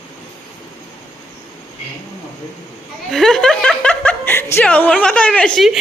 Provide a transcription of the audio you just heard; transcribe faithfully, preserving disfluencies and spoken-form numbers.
সৌম্যর মাথায় বেশি।